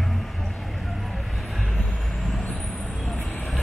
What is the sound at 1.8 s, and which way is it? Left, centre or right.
Vehicle, centre.